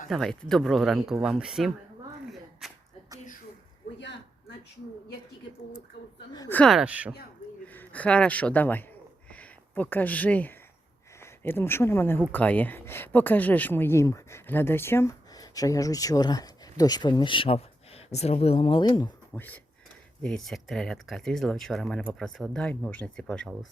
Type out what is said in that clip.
Давайте, доброго ранку вам всім. Саме головне, те, що бо я начну, як тільки погодка установиться, Хорошо. Я вилізу. Хорошо, давай. Покажи. Я думаю, що вона мене гукає. Покажи ж моїм глядачам, що я ж учора дощ помішав. Зробила малину. Ось. Дивіться, як три рядка зрізала. Вчора мене попросила: "Дай ножниці, пожалуйста".